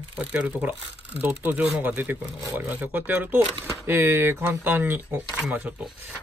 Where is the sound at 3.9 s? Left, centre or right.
Right.